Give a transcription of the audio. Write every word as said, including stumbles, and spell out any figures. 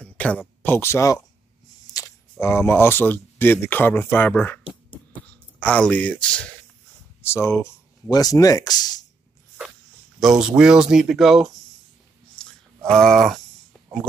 It kind of pokes out. Um, I also did the carbon fiber eyelids. So what's next? Those wheels need to go. Uh, I'm